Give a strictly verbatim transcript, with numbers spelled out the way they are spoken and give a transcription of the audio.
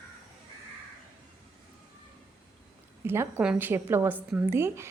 ఇలా కోన్ షేప్లో వస్తుంది.